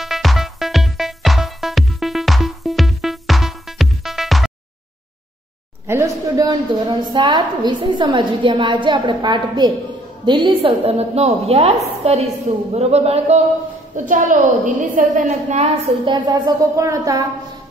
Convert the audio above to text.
Hello student, ધોરણ 7 વિષય સમાજ વિદ્યામાં આજે આપણે પાઠ 2 દિલ્હી સલ્તનતનો અભ્યાસ કરીશું. બરોબર બાળકો? તો ચાલો, દિલ્હી સલ્તનતના સુલતાન શાસકો કોણ હતા?